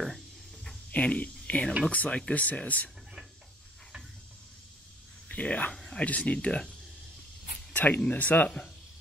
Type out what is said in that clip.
And it looks like this has, yeah, I just need to tighten this up.